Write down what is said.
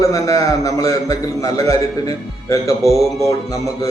തന്നെ നമ്മൾ എന്തെങ്കിലും നല്ല കാര്യത്തിന് ഒക്കെ പോകുമ്പോൾ നമുക്ക്.